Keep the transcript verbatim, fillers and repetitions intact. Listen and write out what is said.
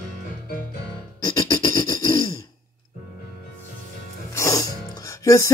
Je